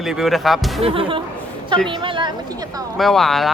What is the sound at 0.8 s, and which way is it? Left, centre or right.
Speech, centre.